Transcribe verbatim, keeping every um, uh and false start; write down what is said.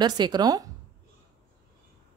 சேர்க்குறோம்.